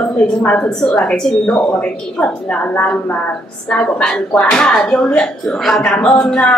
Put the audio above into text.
Mình nhưng mà thực sự là cái trình độ và cái kỹ thuật là làm mà slide của bạn quá là điêu luyện và cảm ơn.